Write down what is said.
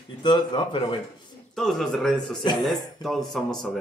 Y todos, ¿no? Pero bueno. Todos los de redes sociales, todos somos soberbios.